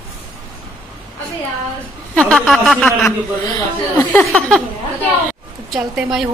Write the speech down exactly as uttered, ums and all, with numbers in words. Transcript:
अबे यार। तो चलते हैं भाई।